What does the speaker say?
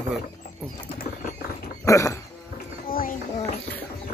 होय. होय.